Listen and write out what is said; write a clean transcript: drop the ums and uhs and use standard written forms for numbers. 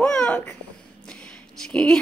Walk. She can.